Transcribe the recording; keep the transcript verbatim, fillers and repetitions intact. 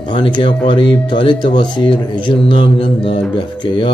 Subhaneke ya qarib talit basir ecirna minen nar bihafike ya.